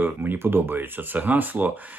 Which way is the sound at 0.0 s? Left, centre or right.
Right.